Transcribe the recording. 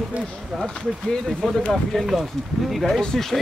Er hat sich mit jedem fotografieren lassen. Da ist sich.